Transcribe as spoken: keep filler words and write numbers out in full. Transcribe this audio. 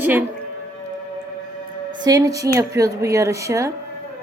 İçin. Senin için yapıyoruz bu yarışı.